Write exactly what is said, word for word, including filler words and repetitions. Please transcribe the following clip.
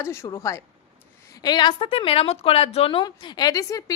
শুরু হয়। এই রাস্তাতে মেরামত করার জন্য এডিসির।